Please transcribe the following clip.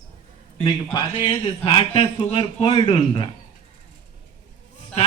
இன்னைக்கு பதம் எழுதி சாப்பிட்டா சுகர் போயிடுன்றான்.